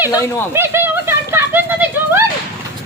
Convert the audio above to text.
લઈને આમ. મેં તો એવો ટંક આપ્યો ને તમે જોવો ને.